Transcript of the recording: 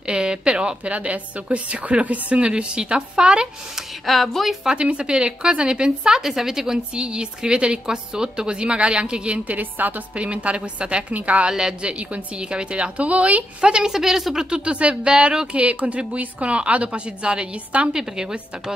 Però per adesso questo è quello che sono riuscita a fare. Voi fatemi sapere cosa ne pensate, se avete consigli scriveteli qua sotto, così magari anche chi è interessato a sperimentare questa tecnica legge i consigli che avete dato voi. Fatemi sapere soprattutto se è vero che contribuiscono ad opacizzare gli stampi, perché questa cosa